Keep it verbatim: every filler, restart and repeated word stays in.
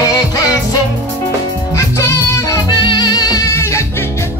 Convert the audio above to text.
(no speech)